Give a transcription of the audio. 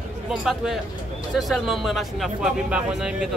Bon, m pa t wè, se sèlman m wè machin nan ap frape, m pa konn anyen, m gentan.